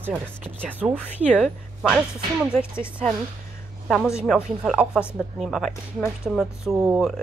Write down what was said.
Ja, das gibt's ja so viel. Mal alles für 65 Cent. Da muss ich mir auf jeden Fall auch was mitnehmen. Aber ich möchte mit so